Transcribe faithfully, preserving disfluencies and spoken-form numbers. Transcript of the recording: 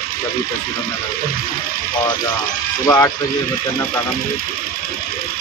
सभी तहसीलों में अलग अलग। और सुबह आठ बजे मतगणना प्रारंभ हुई थी।